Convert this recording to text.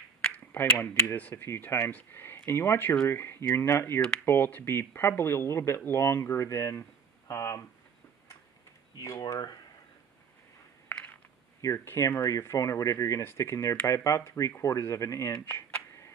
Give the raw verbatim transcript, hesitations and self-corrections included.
Probably want to do this a few times. And you want your, your nut, your bolt to be probably a little bit longer than um, your, your camera, your phone, or whatever you're gonna stick in there by about three quarters of an inch.